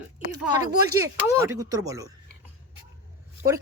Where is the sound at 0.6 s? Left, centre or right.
Centre.